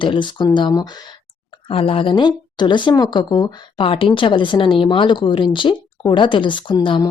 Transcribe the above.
తెలుసుకుందాము. అలాగనే తులసి మొక్కకు పాటించవలసిన నియమాల గురించి కూడా తెలుసుకుందాము.